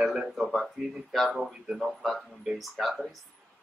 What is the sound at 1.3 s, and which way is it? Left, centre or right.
Speech, centre.